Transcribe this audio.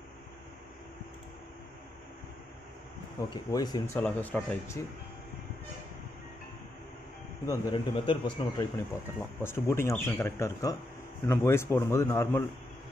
Okay, OS install ஆக start ஆயிடுச்சு. இது அந்த ரெண்டு மெத்தட் ஃபஸ்ட் நம்ம ட்ரை பண்ணி பார்த்துடலாம். First booting option கரெக்டாக இருக்கா, நம்ம ஓஎஸ் போடும்போது நார்மல்.